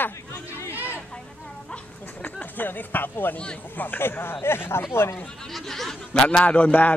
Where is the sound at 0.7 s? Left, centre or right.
Right.